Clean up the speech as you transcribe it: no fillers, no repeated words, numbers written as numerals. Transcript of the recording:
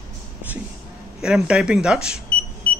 See, here I am typing that.